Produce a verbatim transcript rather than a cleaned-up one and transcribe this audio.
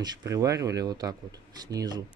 Раньше приваривали вот так вот снизу.